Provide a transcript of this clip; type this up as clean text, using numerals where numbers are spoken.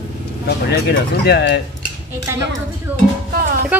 Nó phải lên cái đường xuống đi. Có.